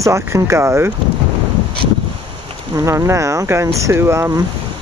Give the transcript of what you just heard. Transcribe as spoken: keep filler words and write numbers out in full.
As I can go. And I'm now going to um,